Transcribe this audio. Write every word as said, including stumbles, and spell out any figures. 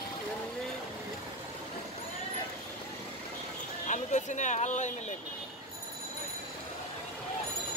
এমনি আমি কইছি না আল্লাহ মিলে।